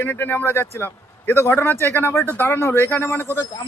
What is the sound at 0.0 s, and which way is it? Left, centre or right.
Speech, centre.